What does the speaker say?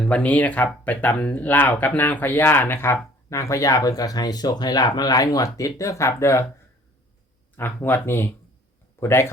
วันนี้นะครับไปตำลาวกับนางพญานะครับ นางพญาเพิ่นก็ให้โชคให้ลาภมาหลายงวดติดเด้อครับ เด้อ อ่ะงวดนี้ ผู้ใด